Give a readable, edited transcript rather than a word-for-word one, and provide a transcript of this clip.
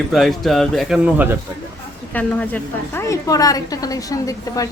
প্রাইসটা আসবে 51,000 টাকা। 51,000 টাকা। এরপর আরেকটা কালেকশন দেখতে পাচ্ছি।